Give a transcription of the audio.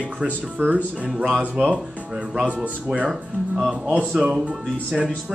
Christopher's in Roswell, Roswell Square. Also, the Sandy Springs.